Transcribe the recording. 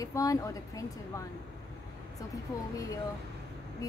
One or the printed one. So people will